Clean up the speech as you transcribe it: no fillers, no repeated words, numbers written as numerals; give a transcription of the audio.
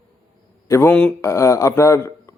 এবং আপনার।